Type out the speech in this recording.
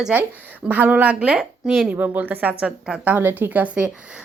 যাই, ভালো লাগলে নিয়ে নিব। বলতেছে আচ্ছা তাহলে ঠিক আছে।